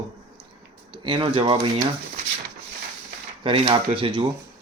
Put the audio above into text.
તો એનો જવાબ અહીંયા કરીને આપ્યો છે, જુઓ.